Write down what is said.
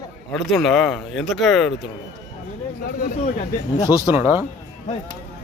అడుగుతుండా? ఎంతకా అడుగుతున్నాడు? చూస్తున్నాడా?